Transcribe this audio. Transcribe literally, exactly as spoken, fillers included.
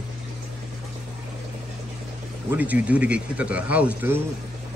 What did you do to get kicked out the house, dude?